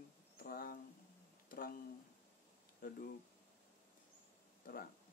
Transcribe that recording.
Terang, terang, redup, terang.